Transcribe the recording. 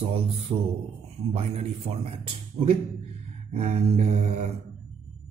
Also binary format. Okay, and